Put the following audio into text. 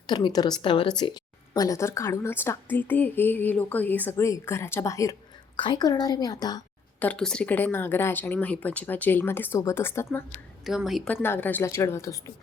तर मी तर रस्त्यावरच येईल. मला तर काढूनच टाकतील ते हे हे लोक, हे सगळे घराच्या बाहेर. काय करणार आहे मी आता? तर दुसरीकडे नागराज आणि महिपत जेव्हा जेलमध्ये सोबत असतात ना, तेव्हा महिपत नागराजला चिडवत असतो.